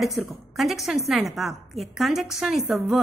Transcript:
படிச்சிருக்கோம். கன்ஜெக்ஷன்ஸ்னா என்னப்பா? A conjunction is a